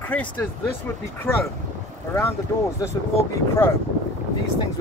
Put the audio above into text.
Crestas, this would be chrome. Around the doors, this would all be chrome. These things